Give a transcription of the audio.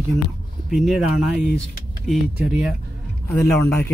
പിന്നീടാണ് ഈ ചെറിയ അതെല്ലാം ഉണ്ടാക്കി.